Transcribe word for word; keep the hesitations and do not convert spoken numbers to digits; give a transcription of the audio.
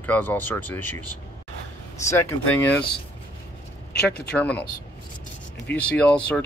Cause all sorts of issues. Second thing is, check the terminals. If you see all sorts